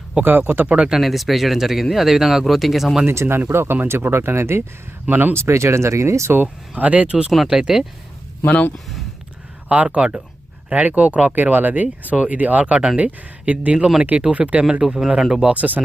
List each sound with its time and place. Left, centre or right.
0.2 s speech: right
0.9 s speech: centre
3.1 s speech: right
5.0 s speech: right
5.3 s speech: right
6.7 s speech: right
7.5 s speech: centre
8.4 s speech: left
9.6 s speech: right
14.6 s speech: centre
15.5 s speech: right